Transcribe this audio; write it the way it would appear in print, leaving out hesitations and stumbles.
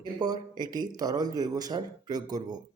এরপর একটি তরল জৈব সার প্রয়োগ করব।